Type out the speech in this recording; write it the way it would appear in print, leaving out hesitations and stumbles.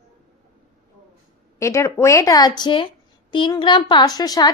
এটার ওয়েট আছে 3 গ্রাম 560।